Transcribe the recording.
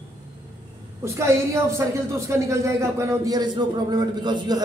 उसका area of circle तो उसका निकल जाएगा आपका। Now there is no problem because you have.